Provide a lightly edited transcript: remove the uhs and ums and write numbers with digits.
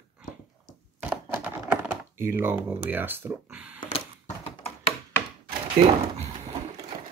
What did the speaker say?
Il logo Verstro e.